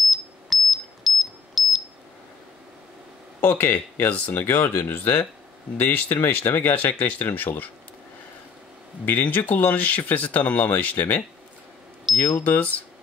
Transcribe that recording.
OK yazısını gördüğünüzde değiştirme işlemi gerçekleştirilmiş olur. Birinci kullanıcı şifresi tanımlama işlemi yıldız.